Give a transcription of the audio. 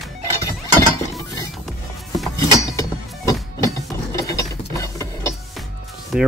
So there